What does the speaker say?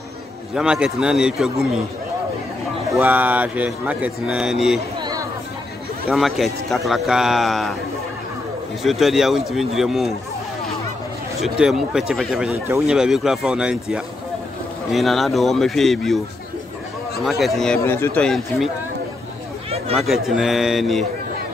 Gyina market na na etwa gu mi. Waa hwɛ market na nie. Gyina market kakrakaa. Nsuo tɔ deɛ a wontumi ngyina mu o. Nsuo tɔ mu pɛkyɛpɛkyɛpɛkyɛ wonya baabi koraa fa wo nan ntia. Ne Nana Addo wɔn bɛhwɛ yɛ bio. Market yɛ berɛ nsuo tɔ yɛntumi. Market na nie.